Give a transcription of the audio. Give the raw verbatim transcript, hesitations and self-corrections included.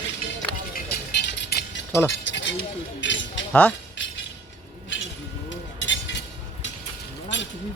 চলো। হ্যাঁ।